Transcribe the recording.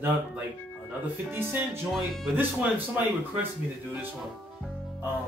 Another 50 Cent joint, but this one, somebody requested me to do this one.